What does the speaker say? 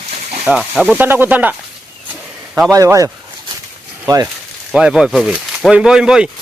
ആ, കുത്തണ്ട കുത്തണ്ട. ആ, വായോ വായോ വായോ വായോ, പോയി പോയി പോയി പോയി പോയി പോയി.